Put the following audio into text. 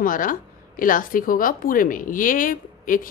हमारा इलास्टिक होगा पूरे में। ये एक।